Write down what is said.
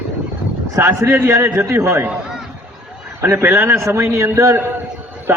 સાસરે જ્યારે જતી હોય અને પહેલાના સમયની અંદર.